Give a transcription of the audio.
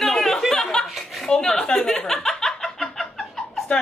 No. Over. Start over. Start.